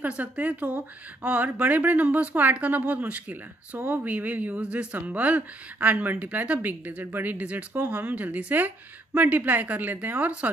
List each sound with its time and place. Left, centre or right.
0.0 s a woman's voice: centre